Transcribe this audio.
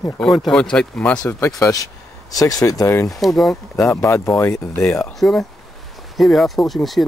Here, contact. Contact, massive big fish, 6 foot down. Hold on. That bad boy there. Show me. Here we are, folks, you can see it.